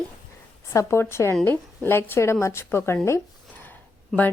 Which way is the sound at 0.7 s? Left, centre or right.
Left.